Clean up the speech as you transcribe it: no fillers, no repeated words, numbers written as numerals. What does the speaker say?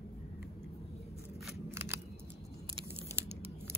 (no speech)